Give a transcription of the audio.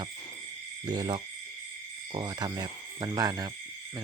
เลื่อยล็อก ก็ทำแบบบ้านๆนะครับ